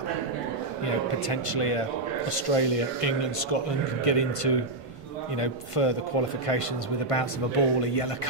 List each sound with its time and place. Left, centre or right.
0.8 s a man's voice: left
7.1 s a man's voice: left